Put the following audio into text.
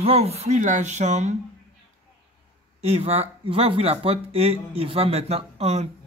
Il va ouvrir la chambre. Et il va ouvrir la porte et il va maintenant entrer.